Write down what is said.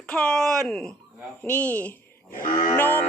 คน นี่ นม